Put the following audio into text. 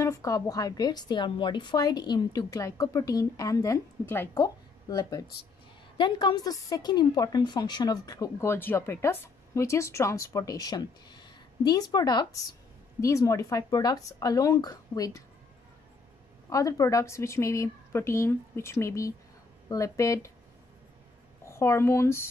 Of carbohydrates, they are modified into glycoprotein and then glycolipids. Then comes the second important function of Golgi apparatus, which is transportation. These products, these modified products, along with other products which may be protein, which may be lipid, hormones.